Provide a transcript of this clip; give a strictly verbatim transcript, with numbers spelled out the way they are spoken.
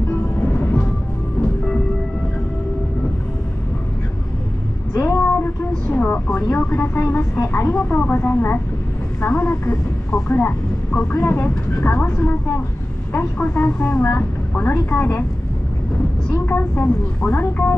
ジェイアール九州をご利用くださいましてありがとうございます。まもなく小倉、小倉です。鹿児島線、日田彦山線はお乗り換えです。新幹線にお乗り換え。